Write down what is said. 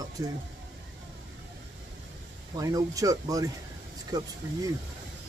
To. Plain old Chuck, buddy. This cup's for you.